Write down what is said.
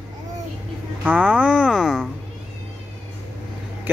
हाँ।